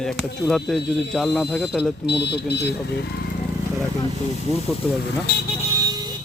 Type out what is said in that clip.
একটা চুলাতে যদি জাল না থাকে তাহলে তো মূলত কিন্তু এইভাবে তারা কিন্তু গুড় করতে পারবে না।